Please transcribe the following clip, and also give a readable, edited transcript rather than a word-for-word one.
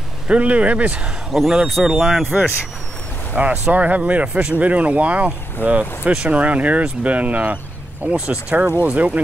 Toodaloo, hippies. Welcome to another episode of Lionfish. Sorry I haven't made a fishing video in a while. The fishing around here has been almost as terrible as the opening